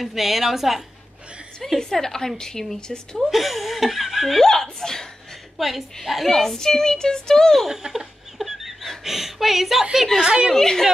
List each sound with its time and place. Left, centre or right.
0.0 s speech: centre
1.8 s speech: centre
3.2 s speech: centre
4.4 s speech: centre
5.6 s speech: centre
7.5 s speech: centre
7.8 s a sound: centre
9.0 s speech: centre
10.2 s a woman's voice: centre
10.5 s speech: centre